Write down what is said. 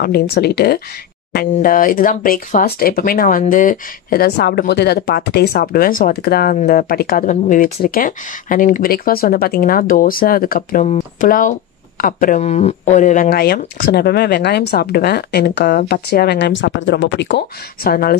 அப்படின்னு சொல்லிட்டு. அண்ட் இதுதான் பிரேக்ஃபாஸ்ட். எப்பவுமே நான் வந்து ஏதாவது சாப்பிடும்போது ஏதாவது பார்த்துட்டே சாப்பிடுவேன். ஸோ அதுக்கு தான் அந்த படிக்காதவன் மூவி வச்சுருக்கேன். அண்ட் எனக்கு பிரேக்ஃபாஸ்ட் வந்து பார்த்தீங்கன்னா தோசை, அதுக்கப்புறம் புலாவ், அப்புறம் ஒரு வெங்காயம். ஸோ நான் எப்பவுமே வெங்காயம் சாப்பிடுவேன். எனக்கு பச்சையாக வெங்காயம் சாப்பிட்றது ரொம்ப பிடிக்கும். ஸோ அதனால.